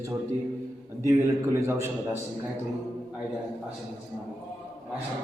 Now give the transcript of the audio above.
त्याच्यावरती दिवे लटकवले जाऊ शकत असतील, काहीतरी आयडिया असेल. अशा.